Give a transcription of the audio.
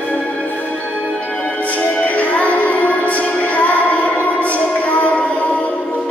Uciekali, uciekali, uciekali.